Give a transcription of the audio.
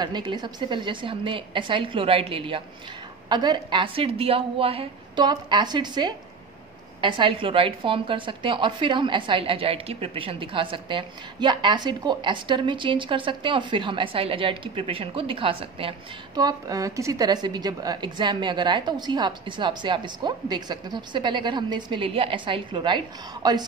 करने के लिए सबसे पहले जैसे हमने एसाइल क्लोराइड ले लिया, अगर एसिड दिया हुआ है तो आप एसिड से acyl chloride form कर सकते हैं और फिर हम एसाइल एजाइड की प्रिपरेशन दिखा सकते हैं, या एसिड को एस्टर में चेंज कर सकते हैं और फिर हम एसाइल एजाइड की प्रिपरेशन को दिखा सकते हैं। तो आप किसी तरह से भी जब एग्जाम में अगर आए तो उसी हिसाब से आप इसको देख सकते हैं। तो सबसे पहले अगर हमने इसमें ले लिया एसाइल क्लोराइड और